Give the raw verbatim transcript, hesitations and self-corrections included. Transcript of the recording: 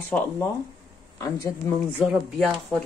شاء الله عن جد منظرها بياخد.